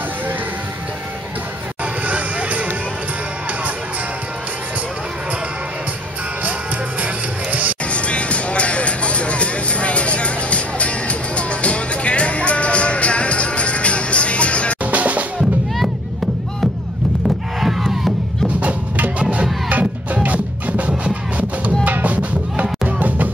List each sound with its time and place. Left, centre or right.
2.0 s music: right
7.9 s music: left
14.8 s drum: right
17.6 s crowd: centre
18.6 s music: right